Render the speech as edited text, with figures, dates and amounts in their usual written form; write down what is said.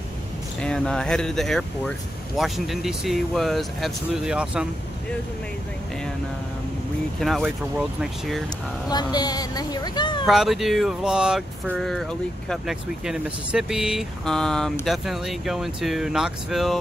And headed to the airport. Washington, D.C. was absolutely awesome. It was amazing. And we cannot wait for Worlds next year. London, here we go. Probably do a vlog for a League Cup next weekend in Mississippi. Definitely going to Knoxville.